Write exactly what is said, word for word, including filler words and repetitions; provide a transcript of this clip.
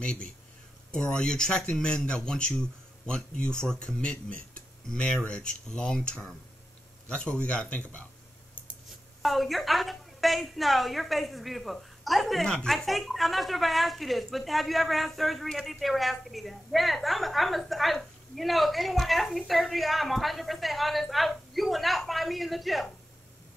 Maybe. Or are you attracting men that want you want you for commitment, marriage, long term? That's what we gotta think about. Oh, your face, no, your face is beautiful. Listen, I think, I'm not sure if I asked you this, but have you ever had surgery? I think they were asking me that. Yes, I'm a, I'm a, I, you know, if anyone asks me surgery, I'm a hundred percent honest. I, you will not find me in the gym.